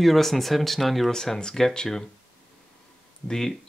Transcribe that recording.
Euros and 79 euro cents get you the